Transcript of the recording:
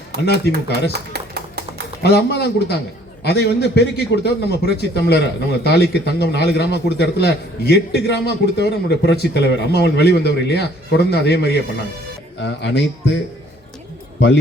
அதிமுக அரசு. அது அம்மா தான் கொடுத்தாங்க. அதை வந்து பெருக்கி கொடுத்தவர் நம்ம புரட்சி தமிழர். நம்ம தாலிக்கு தங்கம் 4 கிராமா கொடுத்த இடத்துல 8 கிராமா கொடுத்தவர் நம்மளுடைய புரட்சி தலைவர். அம்மாவின் வழி வந்தவர் இல்லையா? தொடர்ந்து அதே மாதிரியே பண்ணாங்க. அனைத்து பள்ளி.